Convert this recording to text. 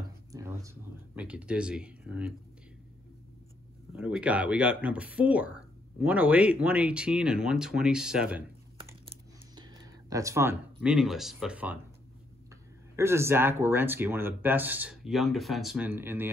Yeah, let's make you dizzy. All right. What do we got? We got number 4, 108, 118, and 127. That's fun. Meaningless, but fun. Here's a Zach Werenski, one of the best young defensemen in the